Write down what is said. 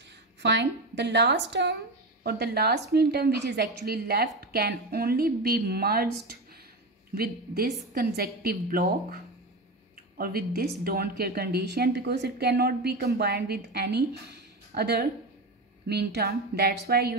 Fine. The last term or the last minterm which is actually left can only be merged with this consecutive block or with this don't care condition, because it cannot be combined with any other minterm. That's why you